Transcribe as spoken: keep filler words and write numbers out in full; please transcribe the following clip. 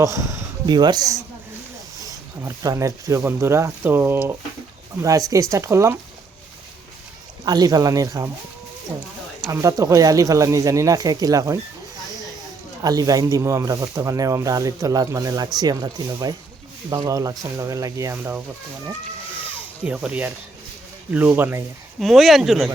Viewers, আমার প্রাণের প্রিয় বন্ধুরা, তো আমরা আজকে স্টার্ট করলাম আলি ফালানির কাম। তো আমরা তো কই আলি ফালানি, জানি না খে কিলা কই। আলি বাইন দিমু আমরা বর্তমানে। আমরা আলির তলাত মানে লাগছি আমরা তিনো ভাই, বাবাও লাগছেন লগে লাগিয়ে আমরাও বর্তমানে ইয়ে করি আর লো বানাই। মই আনছো না।